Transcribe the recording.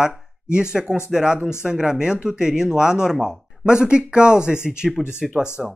Isso é considerado um sangramento uterino anormal. Mas o que causa esse tipo de situação?